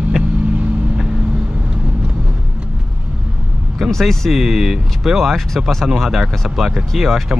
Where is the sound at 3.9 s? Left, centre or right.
Centre.